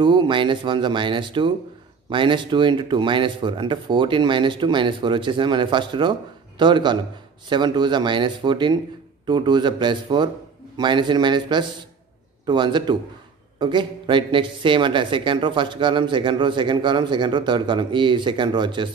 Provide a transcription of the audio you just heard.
2 minus 1 జ minus 2, minus 2 into 2 minus 4, అంటే 14 minus 2 minus 4 వచ్చేసింది మన first row third column. 7 2 జ minus 14, 2 2 జ plus 4, minus in minus plus 2 1 జ 2. Okay right, next same అంటే second row first column, second row second column, second row third column. ఈ second row వచ్చేస్తుంది.